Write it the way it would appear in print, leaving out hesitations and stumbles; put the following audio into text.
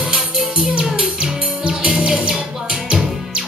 I think you not easier than one.